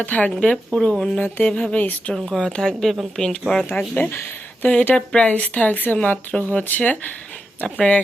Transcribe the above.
থাকবে, পুরো ওড়নাতে এভাবে স্টোন করা থাকবে এবং প্রিন্ট করা থাকবে। তো এটার প্রাইস থাকছে মাত্র হচ্ছে আপনার।